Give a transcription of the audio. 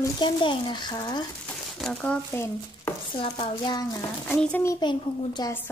มีแก้มแดงนะคะ แล้วก็เป็นซาลาเปาย่างนะ อันนี้จะมีเป็นพวงกุญแจ